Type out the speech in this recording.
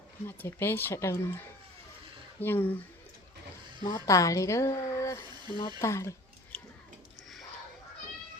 Mà chỉ bé sợ đâu nè, nhưng nó tà đi đó, nó tà đi.